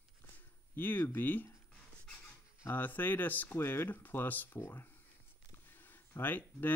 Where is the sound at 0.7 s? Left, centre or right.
Left.